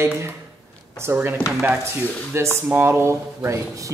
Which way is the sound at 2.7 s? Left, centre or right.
Right.